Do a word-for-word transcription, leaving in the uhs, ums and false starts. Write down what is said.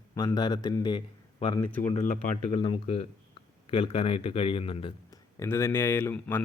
മന്ദാരത്തിന്റെ വർണ്ണിച്ചുകൊണ്ടുള്ള പാട്ടുകൾ നമുക്ക് കേൾക്കാനായിട്ട് കഴിയുന്നുണ്ട്. എന്തു തന്നെയായാലും.